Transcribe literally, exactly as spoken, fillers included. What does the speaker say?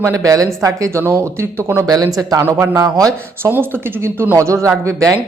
Balance থাকে, যেন অতিরিক্ত কোনো ব্যালেন্সের টার্নওভার না হয়, সমস্ত কিছু কিন্তু নজর রাখবে ব্যাংক।